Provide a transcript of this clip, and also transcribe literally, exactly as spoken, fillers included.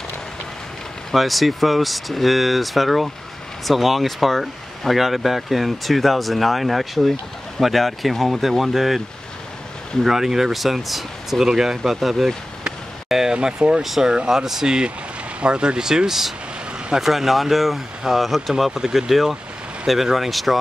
My seat post is Federal. It's the longest part. I got it back in two thousand nine actually. My dad came home with it one day and I've been riding it ever since. It's a little guy, about that big. Uh, my forks are Odyssey R thirty-twos. My friend Nando uh, hooked them up with a good deal. They've been running strong.